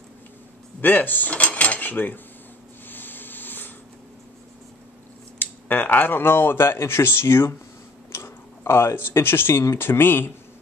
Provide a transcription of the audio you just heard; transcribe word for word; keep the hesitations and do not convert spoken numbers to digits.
This, actually, and I don't know if that interests you. Uh, it's interesting to me.